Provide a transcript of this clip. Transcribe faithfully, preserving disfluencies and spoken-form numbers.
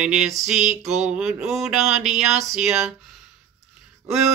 Ura diasia.